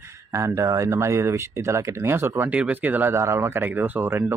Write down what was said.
And இந்த மாதிரி இதெல்லாம் கேட்டிருந்தீங்க. ஸோ 20 ருபீஸ்க்கு இதெல்லாம் தாராளமாக கிடைக்குது. ஸோ ரெண்டு.